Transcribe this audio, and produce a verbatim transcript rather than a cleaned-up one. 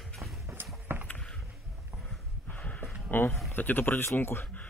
О, кстати, to proti slunku.